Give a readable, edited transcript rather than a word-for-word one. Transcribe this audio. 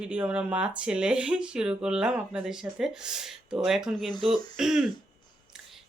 Video আমরা মা ছেলে শুরু করলাম আপনাদের সাথে। তো এখন কিন্তু